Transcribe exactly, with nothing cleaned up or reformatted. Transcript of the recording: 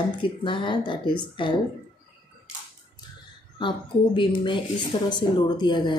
कितना है, that is L. आपको बीम में इस तरह से लोड दिया गया।